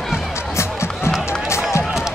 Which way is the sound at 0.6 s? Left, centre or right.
Left.